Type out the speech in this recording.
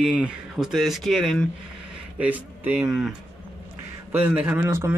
Ustedes quieren, pueden dejarme en los comentarios.